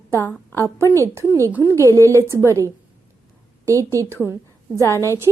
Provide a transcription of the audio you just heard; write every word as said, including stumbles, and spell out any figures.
आता आपण येथून निघून गेलेलेच बरे. ते तिथून जाण्याची.